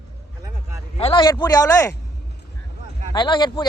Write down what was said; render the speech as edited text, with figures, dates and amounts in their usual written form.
ให้ลาวเฮ็ดผู้เดียวเลย ให้ลาวเฮ็ดผู้เดียว